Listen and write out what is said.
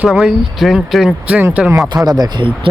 ওই ট্রেনটার মাথাটা দেখে।